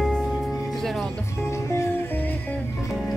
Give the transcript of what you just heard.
Güzel oldu.